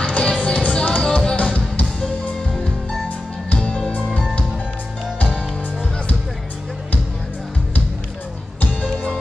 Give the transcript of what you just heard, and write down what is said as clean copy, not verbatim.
Guess it's all over.